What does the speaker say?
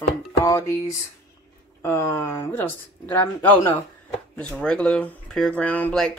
From Aldi's. What else did I? Oh no, just regular pure ground black.